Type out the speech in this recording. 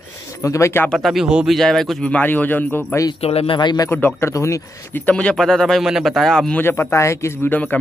क्योंकि भाई क्या पता भी हो भी जाए भाई, कुछ बीमारी हो जाए उनको भाई। इसके बारे में भाई मैं कोई डॉक्टर तो हूँ नहीं, जितना मुझे पता था भाई मैंने बताया। अब मुझे पता है कि इस वीडियो में।